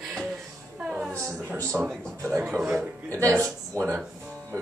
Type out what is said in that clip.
Oh, this is the first song that I co-wrote when I moved.